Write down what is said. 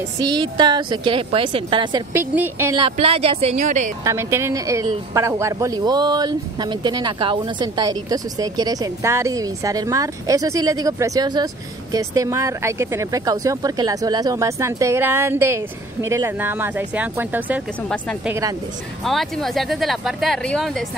Mesita, usted quiere, se puede sentar a hacer picnic en la playa, señores. También tienen el para jugar voleibol, también tienen acá unos sentaderitos si usted quiere sentar y divisar el mar. Eso sí les digo, preciosos, que este mar hay que tener precaución porque las olas son bastante grandes. Mírenlas nada más, ahí se dan cuenta ustedes que son bastante grandes. Vamos a chismosear desde la parte de arriba donde están.